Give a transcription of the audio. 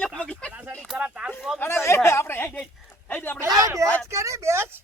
કાલાસડી કરા તાર કોમ અરે, એ, આપણે હેડ, હેડ, હેડ, આપણે. અરે બેસ કરે બેસ.